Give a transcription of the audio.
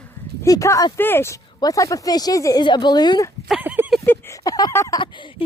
He caught a fish. What type of fish is it? Is it a balloon?